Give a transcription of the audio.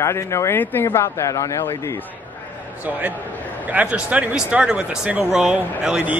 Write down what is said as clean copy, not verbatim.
I didn't know anything about that on LEDs. So after studying, we started with a single row LED.